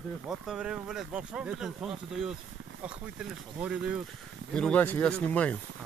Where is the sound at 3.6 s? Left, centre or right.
Centre.